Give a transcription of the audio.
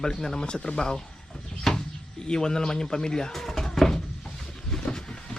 Balik na naman sa trabaho. Iiwan na naman yung pamilya.